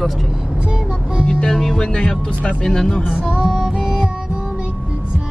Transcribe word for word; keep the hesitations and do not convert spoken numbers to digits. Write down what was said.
Lost you. You tell me when I have to stop in ano ha?